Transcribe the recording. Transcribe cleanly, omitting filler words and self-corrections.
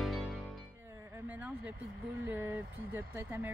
Un mélange de pitbull puis de peut-être.